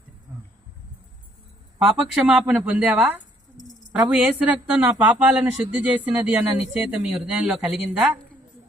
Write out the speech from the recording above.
పాపక్షమాపణ పొందావా? ప్రభు యేసు రక్తం నా పాపాలను శుద్ధి చేసినది అన్న నిశ్చయిత మీ హృదయంలో కలిగిందా?